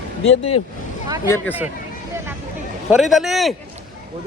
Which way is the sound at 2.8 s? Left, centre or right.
Centre.